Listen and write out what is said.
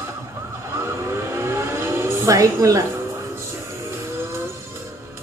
Baik Mula.